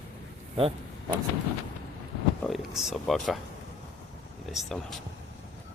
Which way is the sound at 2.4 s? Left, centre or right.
Centre.